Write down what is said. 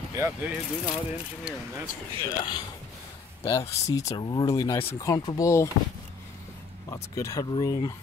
Yeah, they do know how to engineer them, that's for sure. Yeah. Back seats are really nice and comfortable. Lots of good headroom.